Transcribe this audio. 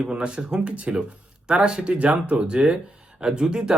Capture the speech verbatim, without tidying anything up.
জীবননাশের হুমকি ছিল। তারা সেটি জানতো যে যদি তারা